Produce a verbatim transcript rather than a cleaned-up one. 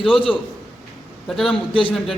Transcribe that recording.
ఈరోజు పెట్టడం ఉద్దేశం ఏమిటంటే.